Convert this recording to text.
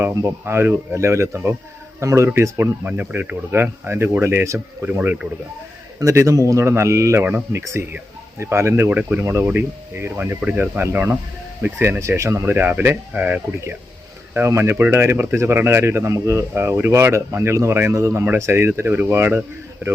ആകുമ്പം ആ ഒരു ലെവലെത്തുമ്പം നമ്മളൊരു ടീസ്പൂൺ മഞ്ഞൾപ്പൊടി ഇട്ട് കൊടുക്കുക. അതിൻ്റെ കൂടെ ലേശം കുരുമുളക് ഇട്ട് കൊടുക്കുക. എന്നിട്ട് ഇത് മൂന്നൂടെ നല്ലവണ്ണം മിക്സ് ചെയ്യുക. ഈ പാലിൻ്റെ കൂടെ കുരുമുളക് പൊടിയും ഈ ഒരു മഞ്ഞൾപ്പൊടിയും ചേർത്ത് നല്ലവണ്ണം മിക്സ് ചെയ്തതിന് ശേഷം നമ്മൾ രാവിലെ കുടിക്കുക. മഞ്ഞപ്പൊടിയുടെ കാര്യം പ്രത്യേകിച്ച് പറയേണ്ട കാര്യമില്ല. നമുക്ക് ഒരുപാട് മഞ്ഞളെന്ന് പറയുന്നത് നമ്മുടെ ശരീരത്തിലെ ഒരുപാട്